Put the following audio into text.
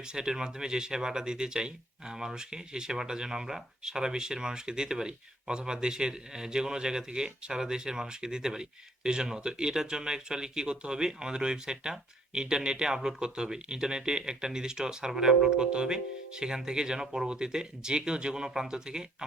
ওয়েবসাইটের মাধ্যমে যে সেবাটা দিতে চাই মানুষকে, সেই সেবাটা যেন আমরা সারা বিশ্বের মানুষকে দিতে পারি, অথবা দেশের যে কোনো জায়গা থেকে সারা দেশের মানুষকে দিতে পারি। এই জন্য তো এটার জন্য অ্যাকচুয়ালি কি করতে হবে, আমাদের ওয়েবসাইটটা ইন্টারনেটে আপলোড করতে হবে। ইন্টারনেটে একটা নির্দিষ্ট সার্ভারে আপলোড করতে হবে, সেখান থেকে যেন পরবর্তীতে যে কেউ যে কোনো প্রান্ত থেকে।